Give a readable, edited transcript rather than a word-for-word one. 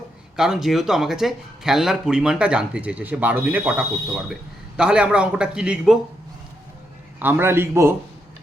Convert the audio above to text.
কারণ যেহেতু আমার কাছে খেলনার পরিমাণটা জানতে চেয়েছে, সে 12 দিনে কটা করতে পারবে। তাহলে আমরা অঙ্কটা কি লিখব? আমরা লিখব।